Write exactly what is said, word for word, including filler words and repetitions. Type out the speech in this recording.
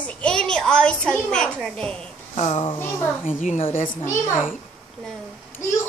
Annie always talks back to her dad. Oh, and you know that's not right. No. Do you